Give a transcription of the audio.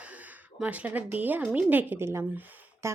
মশলাটা দিয়ে আমি ঢেকে দিলাম।